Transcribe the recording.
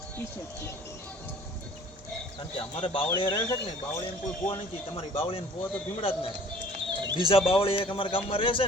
કારણ કે અમારે બાવળિયા રહે છે કે નહીં, બાવળિયાને કોઈ ભૂવા નથી. તમારી બાવળિયાને ભૂવા તો ભીમડા જ ના. બીજા બાવળિયા એક અમારા ગામમાં રહે છે.